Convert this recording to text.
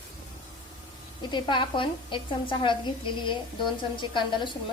इथे पहा, आपण 1 चमचा हळद घेतलेली आहे, 2 चमचे कांदा लसूण.